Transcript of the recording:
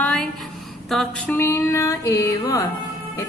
તસ્મિન એવ.